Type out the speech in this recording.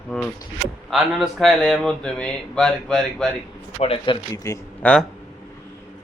अननस खायला या म्हणतोय मी. बारीक बारीक बारीक फोड्या करते ती. हा.